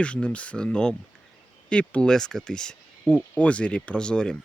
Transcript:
Ніжним сном і плескатись у озері прозорім.